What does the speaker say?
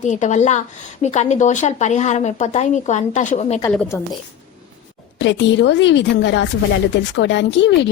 తీయటం వల్ల మీకు అన్ని దోషాలు పరిహారం అయిపోతాయి. మీకు అంతా శుభమే కలుగుతుంది. ప్రతిరోజు ఈ విధంగా రాశి ఫలాలు తెలుసుకోవడానికి వీడియో.